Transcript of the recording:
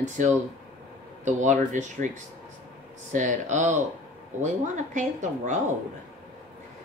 Until the water district said, oh, we want to pave the road.